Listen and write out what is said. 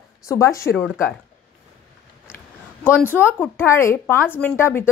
सुभाष शिरोडकार. कोन्सुआ कुठ्ठाळे 5 मिनटां भितर.